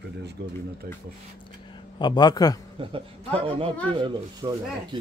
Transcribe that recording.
50 godina taj posao. A baka? Pa ona tu, eno, solja.